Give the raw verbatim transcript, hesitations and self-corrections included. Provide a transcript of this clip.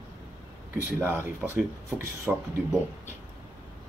Que cela arrive. Parce qu'il faut que ce soit pour de bon.